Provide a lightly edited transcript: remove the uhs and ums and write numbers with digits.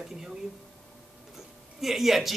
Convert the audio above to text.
I can heal you? Yeah,